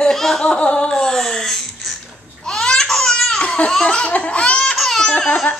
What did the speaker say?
Oh.